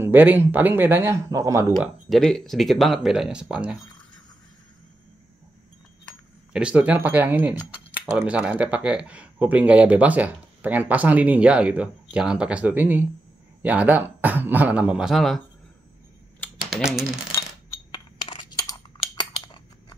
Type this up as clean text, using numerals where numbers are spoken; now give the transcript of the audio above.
Bearing paling bedanya 0,2. Jadi sedikit banget bedanya sepannya. Jadi strutnya pakai yang ini nih. Kalau misalnya ente pakai kopling gaya bebas ya, pengen pasang di Ninja gitu, jangan pakai strut ini. Yang ada malah nambah masalah. Pakainya yang ini.